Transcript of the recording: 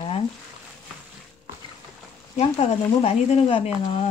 양파가 너무 많이 들어가면은.